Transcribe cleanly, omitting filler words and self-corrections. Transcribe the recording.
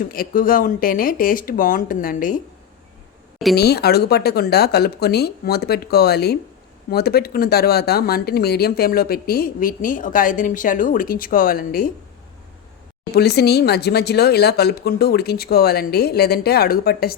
ఎక్కువగా ఉంటేనే టేస్ట్ బాగుంటుందండి. వీటిని అడుగు పట్టకుండా కలుపుకొని మూత పెట్టుకోవాలి. మూత పెట్టుకున్న తర్వాత మంటని మీడియం ఫ్లేమ్లో పెట్టి వీటిని ఒక 5 నిమిషాలు ఉడికించుకోవాలండి. పులుసుని మధ్య మధ్యలో ఇలా కలుపుకుంటూ ఉడికించుకోవాలండి, లేదంటే అడుగు పట్టేస్తుంది.